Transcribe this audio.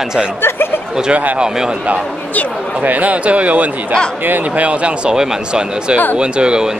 坦诚。对。我觉得还好，没有很大。OK，那最后一个问题这样，因为你朋友这样手会蛮酸的，所以我问最后一个问题。